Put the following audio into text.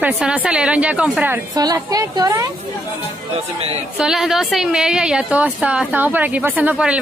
Personas salieron ya a comprar. ¿Son las qué? ¿Qué hora es? 12:30. Son las 12:30 y ya todo está. Estamos por aquí pasando por el